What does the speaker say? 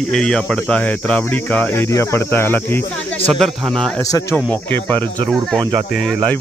Area पड़ता है, तरावड़ी का एरिया पड़ता है। हालांकि सदर थाना SHO मौके पर ज़रूर पहुंच जाते हैं। लाइव।